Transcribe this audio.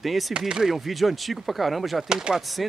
Tem esse vídeo aí, um vídeo antigo pra caramba, já tem 400.